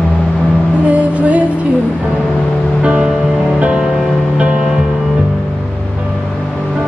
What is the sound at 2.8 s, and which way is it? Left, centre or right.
Music, right.